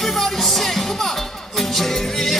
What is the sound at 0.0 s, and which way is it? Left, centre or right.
Music, centre.